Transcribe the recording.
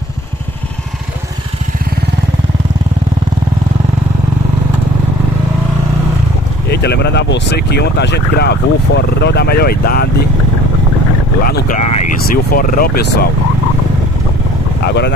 Eita, lembrando a você que ontem a gente gravou o Forró da Melhor Idade lá no CRAS. E o forró, pessoal, agora na